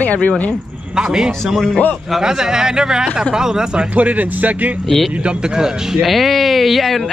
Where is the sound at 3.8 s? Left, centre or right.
Right.